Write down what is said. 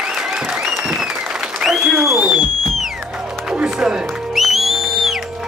Thank you. Op uw stelling.